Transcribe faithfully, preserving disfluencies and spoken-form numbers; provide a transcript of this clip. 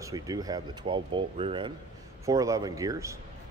We do have the twelve bolt rear end, four eleven gears.